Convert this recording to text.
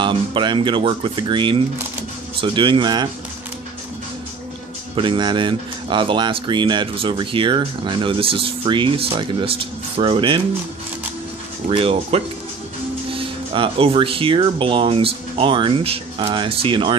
But I'm going to work with the green. So doing that, putting that in. The last green edge was over here, and I know this is free, so I can just throw it in real quick. Over here belongs orange. I see an orange.